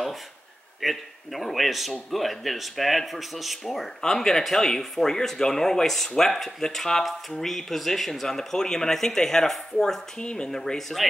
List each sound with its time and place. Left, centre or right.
0.7 s speech: centre
4.0 s speech: centre
10.2 s speech: left
10.5 s speech: centre